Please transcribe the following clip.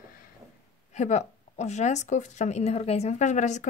Chyba orzęsków, czy tam innych organizmów. W każdym razie.